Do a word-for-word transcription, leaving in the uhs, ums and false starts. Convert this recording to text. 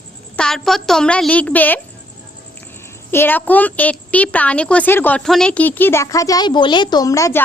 তারপর তোমরা লিখবে, এরকম একটি প্রাণীকোষের গঠনে কি কি দেখা যায় বলে তোমরা।